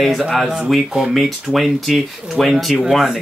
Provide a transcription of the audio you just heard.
As we commit 2021.